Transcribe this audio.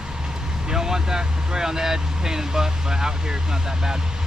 You don't want that, it's right on the edge, it's a pain in the butt, but out here it's not that bad.